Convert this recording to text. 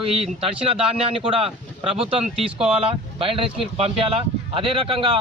ఈ తడిసిన ధాన్యాన్ని కూడా ప్రభుత్వం తీసుకోవాలా, బయలు రైస్ మిల్కి పంపించాలా. అదే రకంగా.